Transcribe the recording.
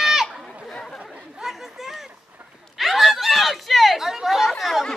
What was that? I love the motion! I love them.